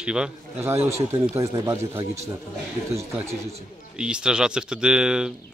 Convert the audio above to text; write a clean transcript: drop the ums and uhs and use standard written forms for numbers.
Zdarzają się ten i to jest najbardziej tragiczne, gdy ktoś traci życie. I strażacy wtedy